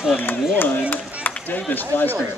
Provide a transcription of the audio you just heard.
21, Davis Fleissner.